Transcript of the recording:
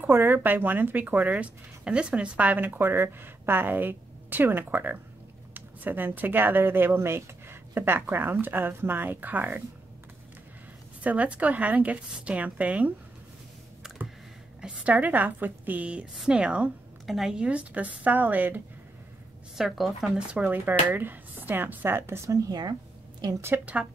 Quarter by 1 3/4, and this one is 5 1/4 by 2 1/4. So then together they will make the background of my card. So let's go ahead and get stamping. I started off with the snail, and I used the solid circle from the Swirly Bird stamp set, this one here, in Tip Top.